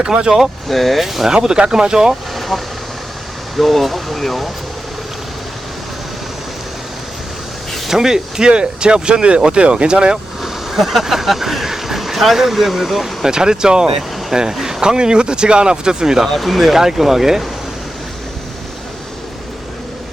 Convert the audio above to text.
깔끔하죠? 네. 네, 하부도 깔끔하죠? 야, 하부 좋네요. 장비 뒤에 제가 붙였는데 어때요? 괜찮아요? 잘하셨는데요, 그래도? 네, 잘했죠? 네. 네. 광님 이것도 제가 하나 붙였습니다. 아, 좋네요. 깔끔하게.